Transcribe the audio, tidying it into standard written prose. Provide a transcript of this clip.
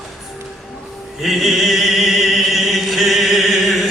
이 길.